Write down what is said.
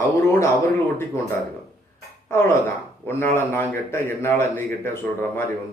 அவரோடு அவர்கள் ஒட்டி கொண்டார்கள். அவ்வளோதான். உன்னால் நான் கெட்டேன், என்னால் நீ கெட்டேன் சொல்கிற மாதிரி.